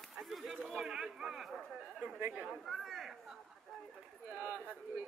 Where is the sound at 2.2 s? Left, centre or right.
Right.